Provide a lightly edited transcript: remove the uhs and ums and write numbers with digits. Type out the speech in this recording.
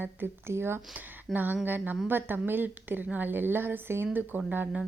திருப்தியாக நாங்கள் நம்ம தமிழ் திருநாள் எல்லாரும் சேர்ந்து கொண்டாடணும்.